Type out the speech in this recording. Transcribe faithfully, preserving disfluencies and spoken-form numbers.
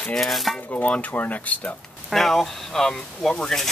And we'll go on to our next step. Right. Now, um, what we're gonna